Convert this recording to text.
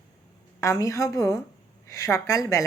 আমি হব সকালবেলা।